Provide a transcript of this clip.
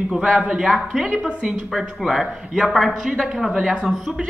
Vai avaliar aquele paciente particular e a partir daquela avaliação subjetiva